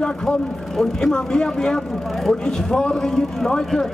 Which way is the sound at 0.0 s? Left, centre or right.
Left.